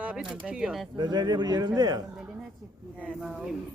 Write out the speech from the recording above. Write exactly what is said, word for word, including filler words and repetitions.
Abi dikiyor. Bezelye bu yerinde ya. Beline çekti.